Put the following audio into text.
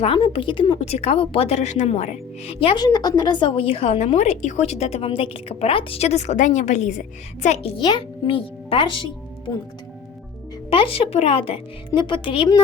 Вами поїдемо у цікаву подорож на море. Я вже неодноразово їхала на море і хочу дати вам декілька порад щодо складання валізи. Це і є мій перший пункт. Перша порада: не потрібно.